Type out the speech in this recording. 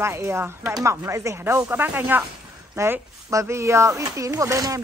Loại mỏng, loại rẻ đâu các bác anh ạ. Đấy, bởi vì uy tín của bên em.